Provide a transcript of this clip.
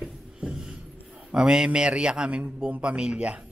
Mamimerya kaming buong pamilya.